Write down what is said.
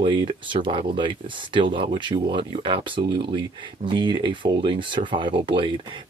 Blade survival knife is still not what you want. You absolutely need a folding survival blade.